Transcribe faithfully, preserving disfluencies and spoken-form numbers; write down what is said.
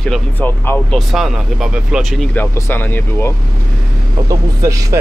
Kierownica od Autosana, chyba we flocie nigdy Autosana nie było. Autobus ze Szwecji.